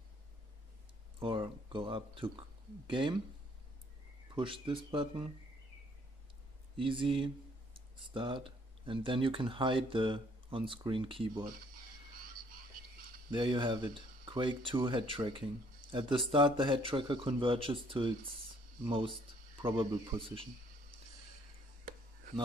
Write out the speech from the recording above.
Or go up to game, push this button, easy, start, and then you can hide the on-screen keyboard. There you have it, Quake 2 Headtracking. At the start, the head tracker converges to its most probable position.